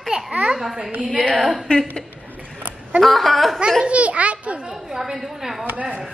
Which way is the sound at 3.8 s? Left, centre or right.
Right.